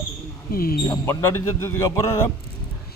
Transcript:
என் பொண்டாட்டி செத்ததுக்கு அப்புறம்.